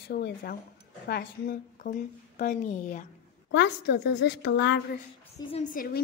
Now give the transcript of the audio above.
Solidão faz-me companhia. Quase todas as palavras precisam de ser o.